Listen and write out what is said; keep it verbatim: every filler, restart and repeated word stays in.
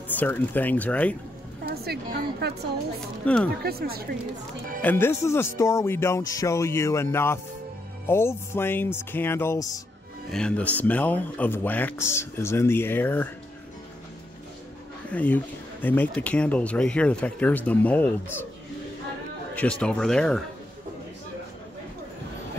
Certain things, right? Frosted um, pretzels. Huh. They're Christmas trees. And this is a store we don't show you enough. Old Flames Candles. And the smell of wax is in the air. And you, they make the candles right here. In fact, there's the molds just over there.